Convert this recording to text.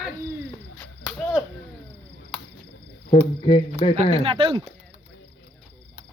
คมเข่งได้แต้ม หน้าตึง